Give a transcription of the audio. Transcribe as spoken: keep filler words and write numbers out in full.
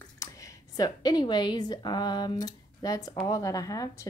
So anyways, um, that's all that I have today.